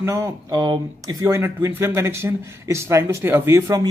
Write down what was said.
If you're in a twin flame connection, is trying to stay away from